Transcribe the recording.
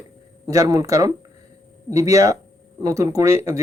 যার মূল কারণ লিবিয়া নতুন করে।